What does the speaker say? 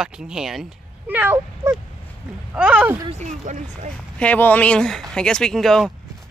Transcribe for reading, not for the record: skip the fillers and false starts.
Fucking hand. No, look. Oh, there's even blood inside. Okay, well, I mean, I guess we can go.